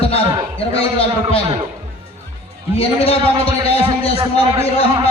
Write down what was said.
25,000 రూపాయలు. ఈ ఎనిమిదవ బహుమతిని కైవసం చేసుకున్నారు డి రోహన్.